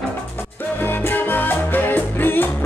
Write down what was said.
De mi amante, mi.